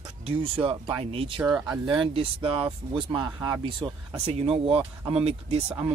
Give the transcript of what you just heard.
Producer by nature. I learned this stuff, was my hobby. So I said, you know what, I'm gonna make this, I'm gonna